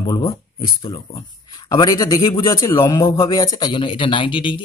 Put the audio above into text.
বলবো স্থূলকোণ। আবার এটা দেখেই বোঝা যাচ্ছে লম্বভাবে আছে, তাই জন্য এটা 90 ডিগ্রি।